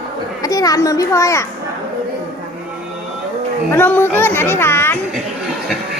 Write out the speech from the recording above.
อธิษฐานเหมือนพี่พลอยอ่ะ พนมมือขึ้นอธิษฐาน